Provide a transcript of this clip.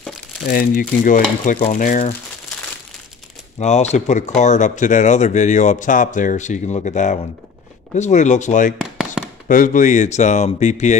And you can go ahead and click on there. And I also put a card up to that other video up top there so you can look at that one. This is what it looks like. Supposedly it's BPA